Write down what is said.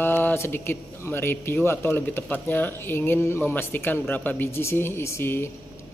Sedikit mereview atau lebih tepatnya ingin memastikan berapa biji sih isi.